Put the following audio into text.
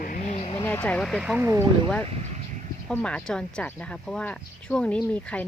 นี่ไม่แน่ใจว่าเป็นเพราะงูหรือว่า เพราะหมาจรจัดนะคะ เพราะว่าช่วงนี้มีใคร